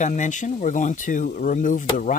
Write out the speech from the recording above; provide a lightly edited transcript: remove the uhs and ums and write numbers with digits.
I mentioned, we're going to remove the right